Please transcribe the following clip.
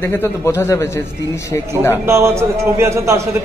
দেখে তো বোঝা যাবে যে তিনি সে কিনা। ছবির নাম আছে, ছবি আছে, তার সাথে।